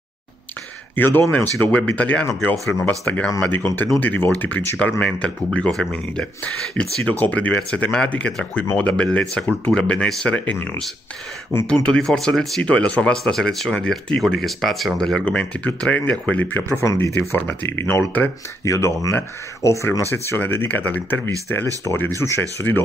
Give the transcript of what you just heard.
Io Donna è un sito web italiano che offre una vasta gamma di contenuti rivolti principalmente al pubblico femminile. Il sito copre diverse tematiche, tra cui moda, bellezza, cultura, benessere e news. Un punto di forza del sito è la sua vasta selezione di articoli che spaziano dagli argomenti più trendy a quelli più approfonditi e informativi. Inoltre, Io Donna offre una sezione dedicata alle interviste e alle storie di successo di donne.